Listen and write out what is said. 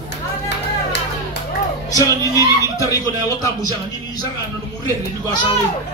Sega ni nini ni tarai iko na Yalo Tabu, sega, nini sara ga na nomu rere ni ko a sa lai.